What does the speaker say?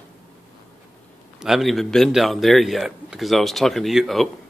I haven't even been down there yet because I was talking to you. Oh.